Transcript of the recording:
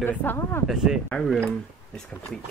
That's all. That's it. My room is complete.